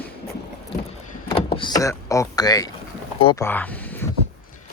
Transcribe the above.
Все окей. Опа.